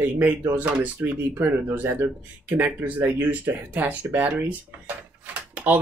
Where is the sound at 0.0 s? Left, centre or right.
Right.